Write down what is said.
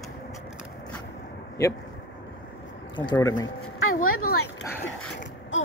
Yep. Don't throw it at me. I would, but like.